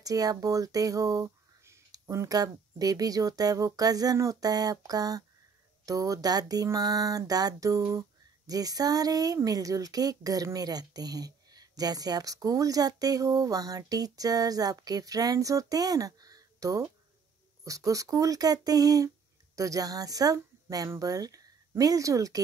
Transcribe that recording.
आप बोलते हो, उनका बेबी जो होता है वो कज़न होता है आपका। तो दादी माँ, दादू, ये सारे मिलजुल के घर में रहते हैं। जैसे आप स्कूल जाते हो, वहाँ टीचर्स आपके फ्रेंड्स होते हैं ना, तो उसको स्कूल कहते हैं। तो जहाँ सब मेंबर मिलजुल के।